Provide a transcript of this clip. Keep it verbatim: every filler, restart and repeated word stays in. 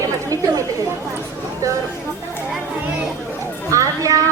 माझे मित्र मैत्रिणी, तर आज या.